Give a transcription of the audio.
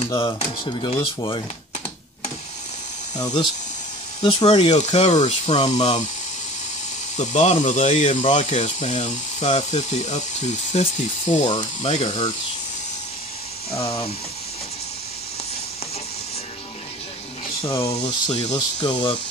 Let's see if we go this way. Now this radio covers from the bottom of the AM broadcast band, 550 up to 54 megahertz. So let's see, let's go up.